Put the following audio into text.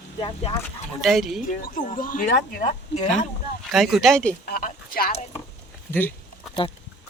मोठा आहे रे. हा? काय, कुठं आहे ते? धर, टाक.